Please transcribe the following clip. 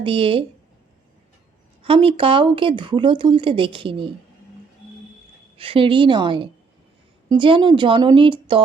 দিয়ে আমি কাউকে ধুলো তুলতে দেখিনি। সিঁড়ি নয়, যেন জননীর।